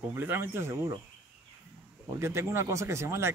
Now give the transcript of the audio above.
Completamente seguro. Porque tengo una cosa que se llama la